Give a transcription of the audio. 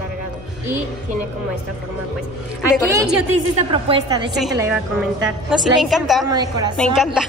Y tiene como esta forma, pues. Aquí yo te hice esta propuesta, de hecho te la iba a comentar. No, sí, me encanta. Forma de corazón. Me encanta.